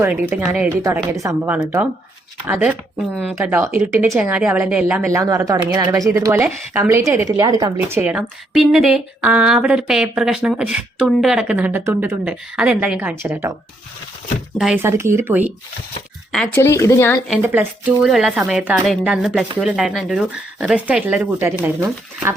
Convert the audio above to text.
വേണ്ടിയിട്ട് ഞാൻ എഴുതി തുടങ്ങിയൊരു സംഭവമാണ് കേട്ടോ. അത് കണ്ടോ, ഇരുട്ടിന്റെ ചങ്ങാതി അവളെന്റെ എല്ലാം എല്ലാം എന്ന് പറഞ്ഞ് തുടങ്ങിയതാണ്. പക്ഷേ ഇതുപോലെ കംപ്ലീറ്റ് ചെയ്തിട്ടില്ല, അത് കംപ്ലീറ്റ് ചെയ്യണം. പിന്നെ ദേ അവിടെ ഒരു പേപ്പർ കഷ്ണം, ഒരു തുണ്ട് കിടക്കുന്നുണ്ട്, തുണ്ട് തുണ്ട്. അതെന്താ ഞാൻ കാണിച്ചു തരാം കേട്ടോ. ഗൈസ്, അത് കീറിപ്പോയി. ആക്ച്വലി ഇത് ഞാൻ എന്റെ പ്ലസ് ടുവിലുള്ള സമയത്താണ്, എന്റെ അന്ന് പ്ലസ് ടുവിലുണ്ടായിരുന്ന എന്റെ ഒരു ബെസ്റ്റ് ആയിട്ടുള്ള ഒരു കൂട്ടുകാരി ഉണ്ടായിരുന്നു. അപ്പോൾ